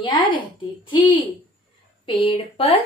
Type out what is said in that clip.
रहती थी। पेड़ पर।